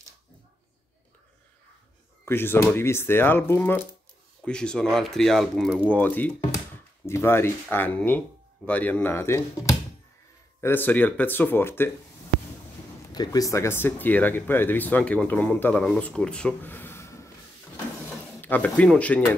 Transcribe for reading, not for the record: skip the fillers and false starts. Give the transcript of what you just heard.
Qui ci sono riviste e album, qui ci sono altri album vuoti di vari anni, varie annate. E adesso arriva il pezzo forte, che è questa cassettiera, che poi avete visto anche quanto l'ho montata l'anno scorso. Vabbè, qui non c'è niente.